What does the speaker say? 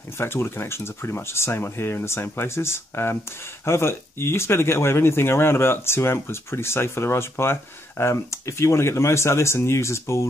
In fact, all the connections are pretty much the same on here in the same places. However, you used to be able to get away with anything around about 2 amp was pretty safe for the Raspberry Pi. If you want to get the most out of this and use this board